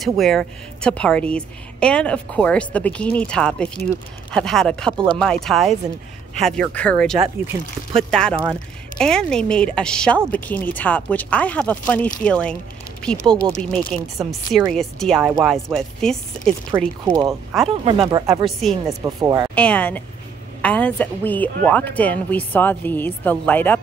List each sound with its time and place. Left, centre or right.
0.0 s speech: centre
17.0 s speech: centre
18.3 s speech: centre
19.2 s speech: centre
19.5 s speech: centre